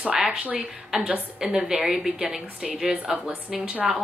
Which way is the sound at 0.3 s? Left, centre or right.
Right.